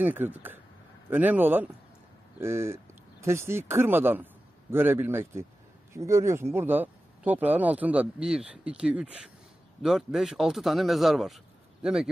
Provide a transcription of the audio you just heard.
Kırdık. Önemli olan testiyi kırmadan görebilmekti. Şimdi görüyorsun burada toprağın altında 1, 2, 3, 4, 5, 6 tane mezar var. Demek ki